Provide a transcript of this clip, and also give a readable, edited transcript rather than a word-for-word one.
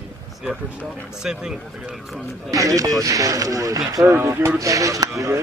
Yeah. Same thing. Did you already? You good?